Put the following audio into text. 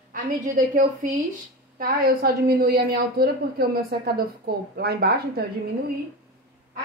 A medida que eu fiz, tá? Eu só diminuí a minha altura porque o meu secador ficou lá embaixo, então eu diminuí.